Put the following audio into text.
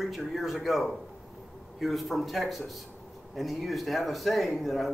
Preacher years ago. He was from Texas, and he used to have a saying that I